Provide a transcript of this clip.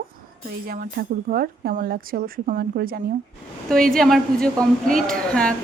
তো এই যে আমার ঠাকুর ঘর, কেমন লাগছে অবশ্যই কমেন্ট করে জানিও। তো এই যে আমার পুজো কমপ্লিট। হ্যাঁ।